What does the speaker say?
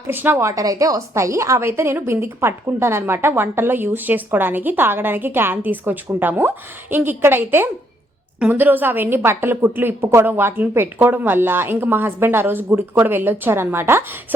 Krishna water అయితే వస్తాయి. అవైతే నేను బిందికి పట్టుకుంటాను అనమాట, వంటల్లో యూస్ చేసుకోవడానికి, తాగడానికి క్యాన్ తీసుకొచ్చుకుంటాము. ఇంక ఇక్కడైతే ముందు రోజు అవన్నీ బట్టలు కుట్లు ఇప్పుకోవడం, వాటిని పెట్టుకోవడం వల్ల ఇంకా మా హస్బెండ్ ఆ రోజు గుడికి కూడా వెళ్ళొచ్చారనమాట. సో